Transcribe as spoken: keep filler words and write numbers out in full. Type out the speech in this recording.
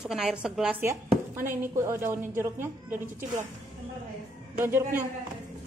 Masukkan air segelas ya. Mana ini oh, daun jeruknya? Udah dicuci belum? Daun jeruknya.